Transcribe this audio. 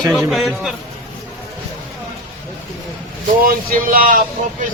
दोन शिमला.